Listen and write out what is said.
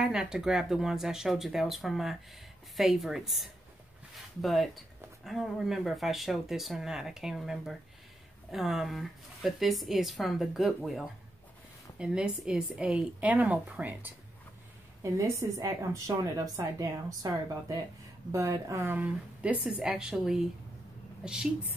Not to grab the ones I showed you. That was from my favorites, but I don't remember if I showed this or not. I can't remember. But this is from the Goodwill, and this is a animal print. And this is, I'm showing it upside down. Sorry about that. But this is actually a sheet.